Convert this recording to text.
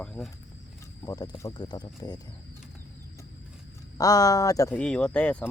Npau taws cov pob kws tod rau pem thiab. Cas thaum ub yus ua teb xav.